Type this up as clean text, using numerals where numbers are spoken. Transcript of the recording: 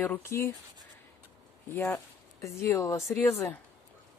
Руки я сделала срезы.